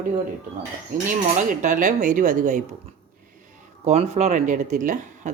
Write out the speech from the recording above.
പൊടി കൂടി ഇട്ട് നോക്കാം. ഇനിയും മുളക് ഇട്ടാലേ എരിവ് അധികമായി പോകും. കോൺഫ്ലോർ എൻ്റെ അടുത്തില്ല.